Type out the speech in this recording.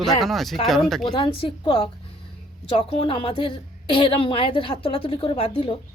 দেখানো হয়, সেই কারণটা কি? প্রধান শিক্ষক যখন আমাদের এরম মায়েদের হাত তোলাতুলি করে বাদ দিল।